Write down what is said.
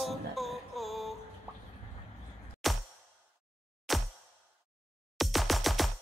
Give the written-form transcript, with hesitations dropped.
Never.